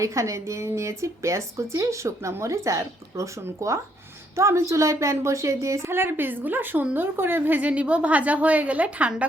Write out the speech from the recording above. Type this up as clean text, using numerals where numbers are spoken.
এখানে দিয়ে নিয়েছি পেঁয়াজ কুচি, শুকনো মরিচ আর রসুন কোয়া। তো আমি চুলায় প্যান বসিয়ে দিয়েছি। কাঁঠালের বীজগুলো সুন্দর করে ভেজে নিব। ভাজা হয়ে গেলে ঠান্ডা।